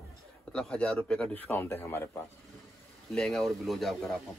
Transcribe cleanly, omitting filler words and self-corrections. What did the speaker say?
मतलब 1000 रुपये का डिस्काउंट है हमारे पास लहंगा और ब्लाउज अगर आप।